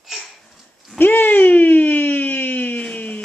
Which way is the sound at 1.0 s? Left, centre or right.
Left.